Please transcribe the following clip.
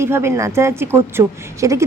এইভাবে নাচানাচি করছো, সেটা কি?